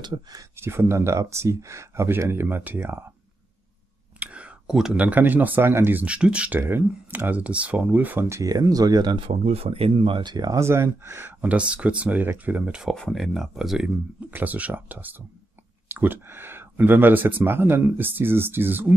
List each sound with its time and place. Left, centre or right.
0.0 s speech: right
0.6 s speech: right
4.2 s speech: centre
6.0 s speech: centre
6.6 s speech: right
8.3 s speech: right
10.0 s speech: right
10.5 s speech: right
11.4 s speech: centre
12.9 s speech: centre
14.3 s speech: right